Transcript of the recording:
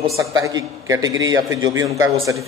हो सकता है कि कैटेगरी या फिर जो भी उनका वो सर्टिफिकेट।